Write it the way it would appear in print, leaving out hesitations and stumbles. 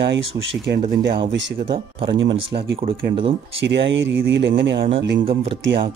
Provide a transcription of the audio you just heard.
സൂക്ഷിക്കേണ്ടതിന്റെ ആവശ്യകത പറഞ്ഞു മനസ്സിലാക്കി കൊടുക്കേണ്ടതും ശരിയായ രീതിയിൽ എങ്ങനെയാണ് ലിംഗം വൃത്തിയാക്കേണ്ടത്.